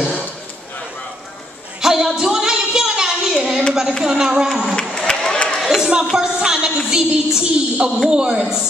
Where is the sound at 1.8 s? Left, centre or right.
Centre.